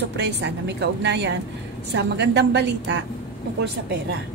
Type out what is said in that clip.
Sorpresa na may kaugnayan sa magandang balita tungkol sa pera.